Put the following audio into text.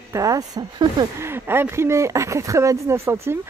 Tasse imprimée à 99 centimes.